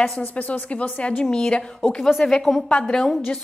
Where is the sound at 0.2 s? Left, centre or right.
Left.